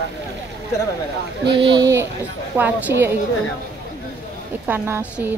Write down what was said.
Ini kuaci ya gitu. Ikan nasi.